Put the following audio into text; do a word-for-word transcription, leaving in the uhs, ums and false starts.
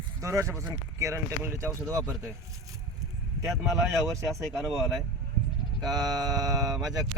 दोन वर्षापासून केरन टेक्नॉलॉजीचे औषधं वापरतोय. त्यात मला या वर्षी असा एक अनुभव आला आहे का माझ्या.